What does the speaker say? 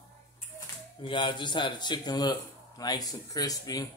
You guys, just how the chicken look, nice and crispy.